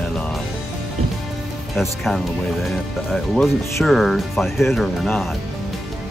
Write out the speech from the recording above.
And that's kind of the way that I wasn't sure if I hit her or not.